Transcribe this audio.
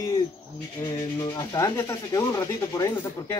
Hasta Andy hasta se quedó un ratito por ahí, no sé por qué.